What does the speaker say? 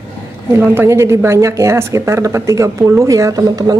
Ini lontongnya jadi banyak ya, sekitar dapat 30 ya teman-teman.